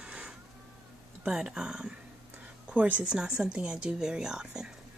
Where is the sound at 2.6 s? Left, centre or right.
Right.